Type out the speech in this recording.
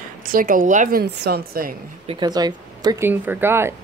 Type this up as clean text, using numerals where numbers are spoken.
It's like 11 something because I freaking forgot.